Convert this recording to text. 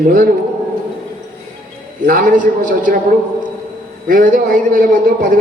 మొదలు నామినేషన్ కోసం వచ్చినప్పుడు మేమేదో 5,000 మందో 10,000.